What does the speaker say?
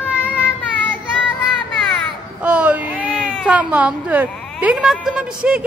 Olamaz, olamaz. Ay tamam dur. Benim aklıma bir şey